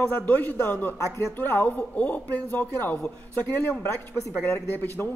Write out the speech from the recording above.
Causar 2 de dano à criatura alvo ou ao Planeswalker alvo. Só queria lembrar que, tipo assim, pra galera que de repente não